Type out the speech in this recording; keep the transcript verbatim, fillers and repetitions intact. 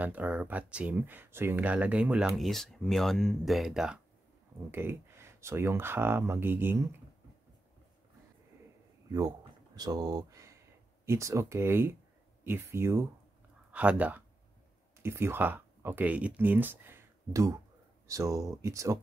Or 받침. So yung ilalagay mo lang is 면 되다. Okay? So yung ha magiging yo. So it's okay if you hada. If you ha. Okay, it means do. So it's okay.